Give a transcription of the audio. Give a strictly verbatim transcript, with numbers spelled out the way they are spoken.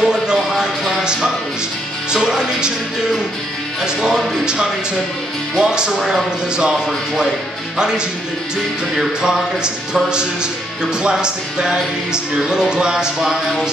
No high-class hoes. So what I need you to do as Long Beach Huntington walks around with his offering plate, I need you to dig deep into your pockets and purses, your plastic baggies, and your little glass vials.